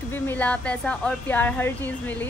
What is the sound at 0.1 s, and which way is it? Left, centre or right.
Speech, centre.